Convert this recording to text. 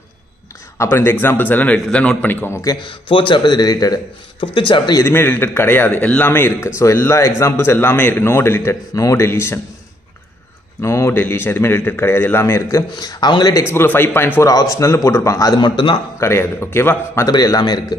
அப்புறம் இந்த எக்ஸாம்பிள்ஸ் எல்லாம் டெலிட்டட் தான், நோட் பண்ணிக்கோங்க. Okay, fourth chapter deleted. Fifth chapter எதுவுமே டெலிட்டட் கிடையாது, எல்லாமே இருக்குது. ஸோ எல்லா எக்ஸாம்பிள்ஸ் எல்லாமே இருக்குது. No deleted, no deletion, no deletion, எதுவுமே டெலிட்டட் கிடையாது, எல்லாமே இருக்குது. அவங்களே டெக்ஸ்ட் புக்கில் 5.4 ஆப்ஷனல்னு போட்டிருப்பாங்க, அது மட்டும் தான் கிடையாது. ஓகேவா, மற்றபடி எல்லாமே இருக்குது.